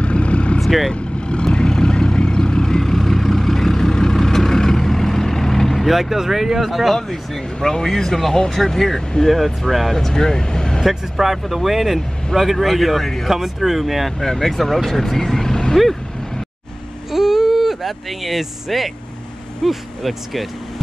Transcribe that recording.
It's great. You like those radios, bro? I love these things, bro. We used them the whole trip here. Yeah, it's rad. That's great. Texas Pride for the win and Rugged Radio, coming through, man. Man, it makes the road trips easy. Woo! Ooh, that thing is sick. Whew, it looks good.